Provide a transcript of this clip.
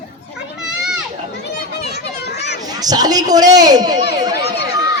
শালি করে।